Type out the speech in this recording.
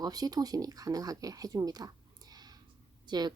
없이 통신이 가능하게 해줍니다. 즉